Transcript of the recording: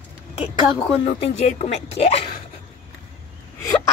Que cabo quando não tem dinheiro, como é que é?